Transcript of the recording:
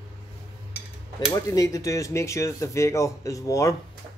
Now what you need to do is make sure that the vehicle is warm.